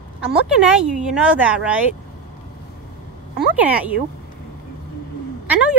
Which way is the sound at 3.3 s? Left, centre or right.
Centre.